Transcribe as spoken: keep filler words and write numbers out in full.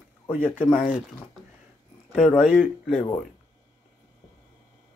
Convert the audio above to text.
Oye, qué maestro. Pero ahí le voy.